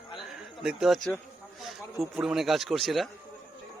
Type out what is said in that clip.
দেখতে পাচ্ছ খুব পরিমাণে কাজ করছে এরা।